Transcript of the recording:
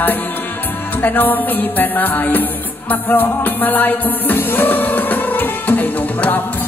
แต่น้องมีแฟนใหม่ มาคล้องมาลายทุกที ไอ้หนุ่มรำ